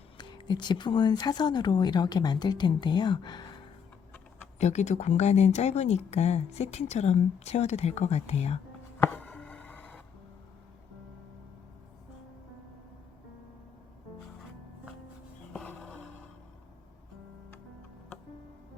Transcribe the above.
네, 지붕은 사선으로 이렇게 만들 텐데요. 여기도 공간은 짧으니까 세팅처럼 채워도 될 것 같아요.